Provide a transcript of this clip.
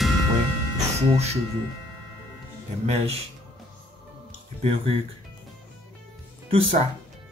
Ouais, des faux cheveux, des mèches, des perruques, tout ça.